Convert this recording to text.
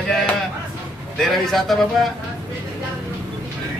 Daerah wisata, Bapak.